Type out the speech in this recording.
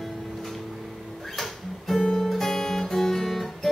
(no speech)